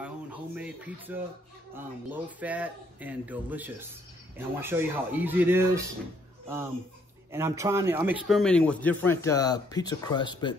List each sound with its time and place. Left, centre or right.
0.0 s speech: centre
7.3 s speech: centre